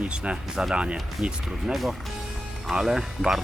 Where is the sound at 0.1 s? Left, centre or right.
Right.